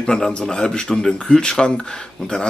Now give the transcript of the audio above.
Man dann so eine halbe Stunde im Kühlschrank und dann